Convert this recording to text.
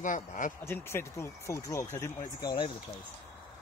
That bad. I didn't fit the full draw because I didn't want it to go all over the place.